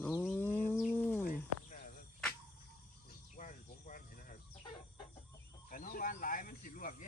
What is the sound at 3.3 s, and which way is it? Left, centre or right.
Cricket, left.